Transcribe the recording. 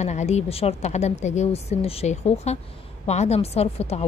عليه بشرط عدم تجاوز سن الشيخوخة وعدم صرف تعويض.